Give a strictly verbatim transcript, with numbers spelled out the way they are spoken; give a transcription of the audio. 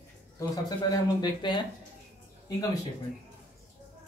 तो सबसे पहले हम लोग देखते हैं इनकम स्टेटमेंट।